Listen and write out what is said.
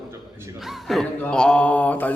단련도 하고. 아,